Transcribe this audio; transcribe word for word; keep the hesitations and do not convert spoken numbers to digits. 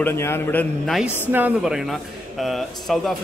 ഇവിടെ ഞാനിവിടെ നൈസ്ന എന്ന് പറയുന്ന സൗത്ത് ആഫ്രിക്ക.